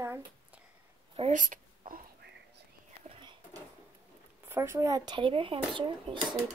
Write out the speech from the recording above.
First, oh, where is he? Okay. First we got teddy bear hamster. He's sleeping.